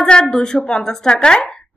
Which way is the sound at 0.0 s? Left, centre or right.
Centre.